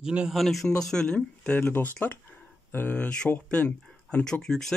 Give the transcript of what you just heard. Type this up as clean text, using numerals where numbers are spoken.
Yine hani şunu da söyleyeyim değerli dostlar. Şohben hani çok yüksek.